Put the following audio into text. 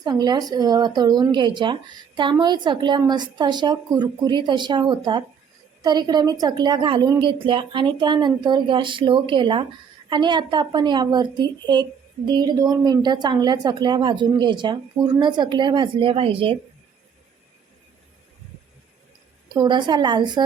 चांगल्या तळून घ्यायच्या, त्यामुळे चकल्या मस्त अशा कुरकुरीत अशा होतात. तर इकडे मी चकल्या घालून घेतल्या आणि त्यानंतर गॅस स्लो केला आणि आता आपण यावरती 1-1.5-2 मिनटं चांगल्या चकल्या भाजून घ्यायच्या. पूर्ण चकल्या भाजल्या पाहिजेत. थोडासा लालसर.